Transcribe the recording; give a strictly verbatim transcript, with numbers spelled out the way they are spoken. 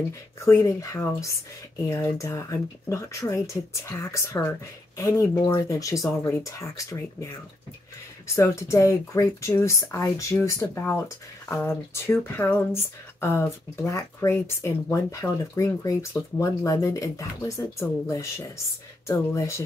Cleaning house, and uh, I'm not trying to tax her any more than she's already taxed right now. So today, grape juice, I juiced about um, two pounds of black grapes and one pound of green grapes with one lemon, and that was a delicious, delicious.